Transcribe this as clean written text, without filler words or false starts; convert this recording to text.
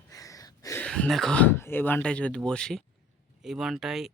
দেখো এই বানটায় যদি বসি, এই বানটায়।